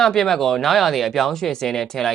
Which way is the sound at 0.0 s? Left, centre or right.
Centre.